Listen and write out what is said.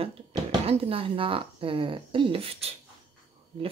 عندنا هنا اللفت.